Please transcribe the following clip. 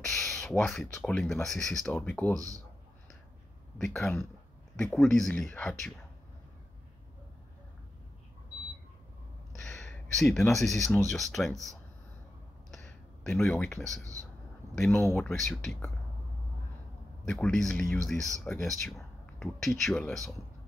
Worth it calling the narcissist out because they could easily hurt you. You see, the narcissist knows your strengths. They know your weaknesses. They know what makes you tick. They could easily use this against you to teach you a lesson.